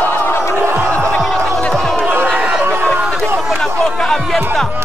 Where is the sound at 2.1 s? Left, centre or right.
Right.